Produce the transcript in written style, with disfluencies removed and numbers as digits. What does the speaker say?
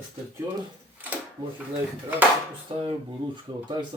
Стартер. Може, навіть краще поставив, бо ручка отак.